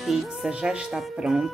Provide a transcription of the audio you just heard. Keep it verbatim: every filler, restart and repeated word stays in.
Pizza já está pronta.